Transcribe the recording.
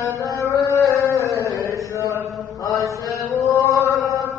Generation, I say, Lord.